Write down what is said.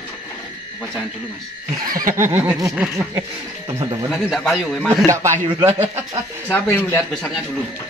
Apa jangan dulu, Mas? Teman-teman. Nanti tidak payu, emang. Tidak payu lah. Saya pengen melihat besarnya dulu.